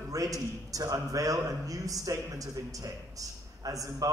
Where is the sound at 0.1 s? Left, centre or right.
Right.